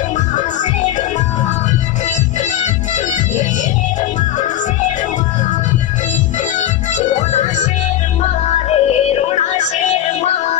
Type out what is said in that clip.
શેરમાં.